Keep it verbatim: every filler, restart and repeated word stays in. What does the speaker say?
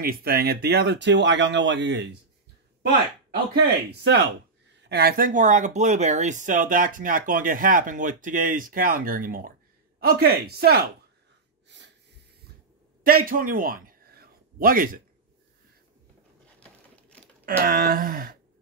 Anything. At the other two, I don't know what it is. But, okay, so, and I think we're out of blueberries, so that's not going to happen with today's calendar anymore. Okay, so, day twenty-one. What is it? Uh...